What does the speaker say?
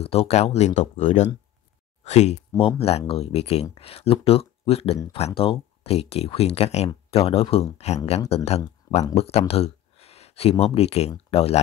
Tố cáo liên tục gửi đến. Khi Mốm là người bị kiện, lúc trước quyết định phản tố thì chị khuyên các em cho đối phương hàn gắn tình thân bằng bức tâm thư. Khi Mốm đi kiện đòi lại.